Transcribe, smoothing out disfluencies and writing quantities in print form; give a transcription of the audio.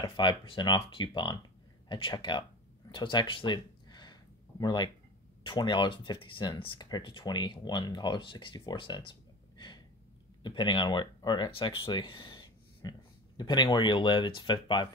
A 5% off coupon at checkout. So it's actually more like $20.50 compared to $21.64, depending on where, or it's actually, depending where you live, it's 5%